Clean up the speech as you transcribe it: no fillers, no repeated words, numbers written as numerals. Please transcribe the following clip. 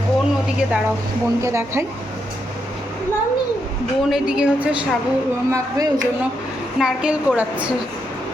বোন ওদিকে দাঁড়াও, বোনকে দেখাই। বোন এদিকে হচ্ছে সাবু মাখবে, ওই জন্য নারকেল কোড়াচ্ছে।